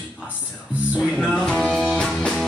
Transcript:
Myself sweet enough.